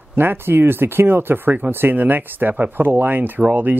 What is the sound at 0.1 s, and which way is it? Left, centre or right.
Speech, right.